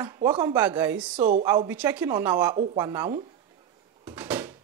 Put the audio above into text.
Welcome back, guys. So I'll be checking on our ukwa now.